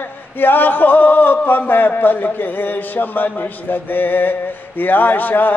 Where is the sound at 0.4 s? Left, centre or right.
Left.